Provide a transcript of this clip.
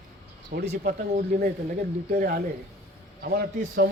थोडीशी पतंग उडली नाही तर लगेच लुटेरे आले. आम्हाला ती.